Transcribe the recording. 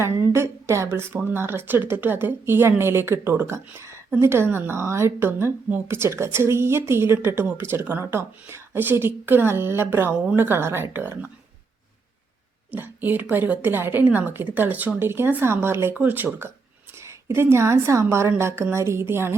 2 table spoon നിറച്ചെടുത്തിട്ട് അത് ഈ എണ്ണയിലേക്ക് ഇട്ട് കൊടുക്കാം. എന്നിട്ടത് നന്നായിട്ടൊന്ന് മൂപ്പിച്ചെടുക്കുക. ചെറിയ തീയിലിട്ടിട്ട് മൂപ്പിച്ചെടുക്കണം കേട്ടോ. അത് ശരിക്കും നല്ല ബ്രൗൺ കളറായിട്ട് വരണം. ഈ ഒരു പരുവത്തിലായിട്ട് ഇനി നമുക്കിത് തിളച്ചുകൊണ്ടിരിക്കുന്ന സാമ്പാറിലേക്ക് ഒഴിച്ചു കൊടുക്കാം. ഇത് ഞാൻ സാമ്പാർ ഉണ്ടാക്കുന്ന രീതിയാണ്.